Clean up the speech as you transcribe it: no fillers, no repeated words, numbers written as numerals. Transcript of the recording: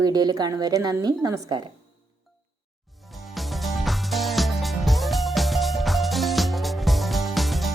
വീഡിയോയിൽ കാണും വരെ നന്ദി, നമസ്കാരം.